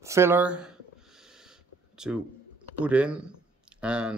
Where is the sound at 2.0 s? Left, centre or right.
Centre.